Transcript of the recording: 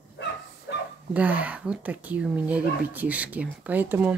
Да, вот такие у меня ребятишки. Поэтому.